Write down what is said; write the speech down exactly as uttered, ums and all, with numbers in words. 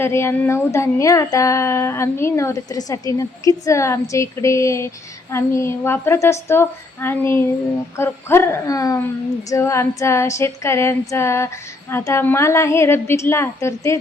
तर या नऊ धान्य आता आम्ही नवरात्रीसाठी नक्कीच आमच्या इकडे आम्ही वापरत असतो. आणि खरोखर जो आमचा शेतकऱ्यांचा आता माल आहे रब्बीतला, तर ते.